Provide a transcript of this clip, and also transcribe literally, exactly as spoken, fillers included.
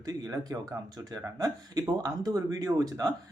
இலக்கியாவுக்கு அனுப்பிச்சு விட்டுறாங்க. இப்போ அந்த ஒரு வீடியோ வச்சு தான்.